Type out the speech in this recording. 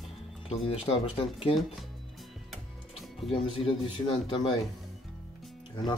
Que ele ainda está bastante quente. Podemos ir adicionando também a nossa